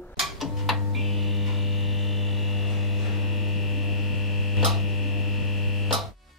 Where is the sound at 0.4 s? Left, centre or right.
Centre.